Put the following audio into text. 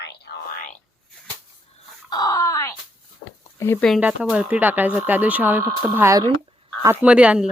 हे पेंड आता वरती टाकायचं. त्या दिवशी आम्ही फक्त बाहेरून आतमध्ये आणलं.